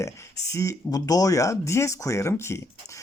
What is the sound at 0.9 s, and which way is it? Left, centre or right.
Speech, left.